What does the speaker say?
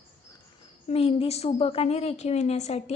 मेहंदी सुबक आणि रेखीव येण्यासाठी.